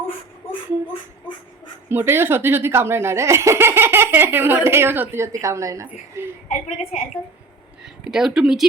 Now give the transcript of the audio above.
মোটেও সত্যি সত্যি কামড়ায় না রে, মোটেও সত্যি সত্যি কামড়ায় না। এরপরে গেছে এত। এটা একটু মিচি।